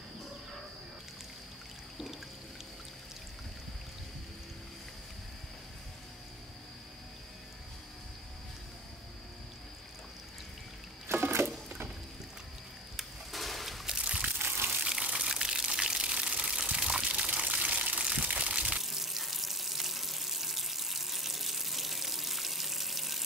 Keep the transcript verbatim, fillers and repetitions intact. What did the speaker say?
(no speech)